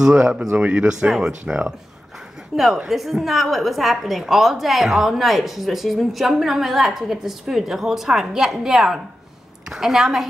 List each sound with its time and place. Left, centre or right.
0.1 s speech: right
2.5 s a woman's voice: centre